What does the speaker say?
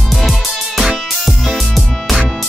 (no speech)